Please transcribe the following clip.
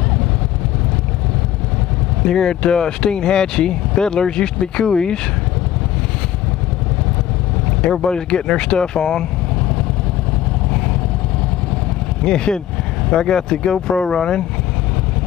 Here at Steinhatchee, Fiddlers used to be Cooey's. Everybody's getting their stuff on. And I got the GoPro running.